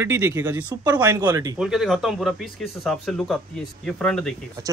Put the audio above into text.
Quality देखिएगा जी, super fine quality. खोल के दिखाता हूँ पूरा पीस किस हिसाब से लुक आती है। ये फ्रंट देखिएगा। अच्छा।